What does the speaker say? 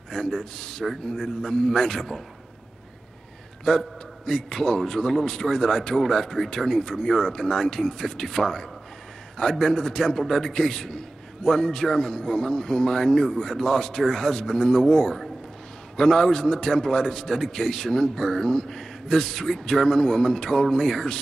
And it's certainly lamentable. Let me close with a little story that I told after returning from Europe in 1955. I'd been to the temple dedication. One German woman whom I knew had lost her husband in the war. When I was in the temple at its dedication in Bern, this sweet German woman told me her